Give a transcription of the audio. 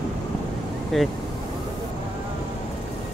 Okay.